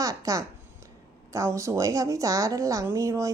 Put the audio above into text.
ทค่ะ เก่าสวยค่ะพี่จ๋าด้านหลังมีรอย